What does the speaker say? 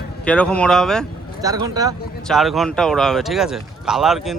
কিরকম ওড়া হবে? 4 ঘন্টা। 4 ঘন্টা ওড়া হবে, ঠিক আছে। কালার কিন্তু।